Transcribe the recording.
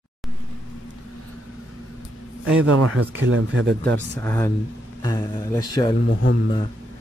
أيضا راح نتكلم في هذا الدرس عن الأشياء المهمة.